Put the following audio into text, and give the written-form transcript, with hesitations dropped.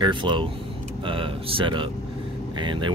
Airflow setup, and they